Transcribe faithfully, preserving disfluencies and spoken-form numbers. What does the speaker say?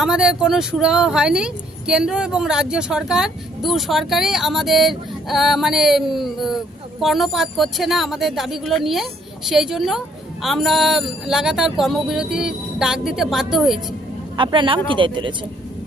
আমাদের কোনো সুরাহা হয়নি। কেন্দ্র এবং রাজ্য সরকার দু সরকারই আমাদের আহ, মানে উম, কর্ণপাত করছে না আমাদের দাবিগুলো নিয়ে। সেই জন্য আমরা লাগাতার কর্মবিরতির ডাক দিতে বাধ্য হয়েছি। আপনার নাম, কি দায়িত্ব রয়েছে?